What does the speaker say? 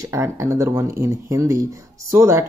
and another one in Hindi, so that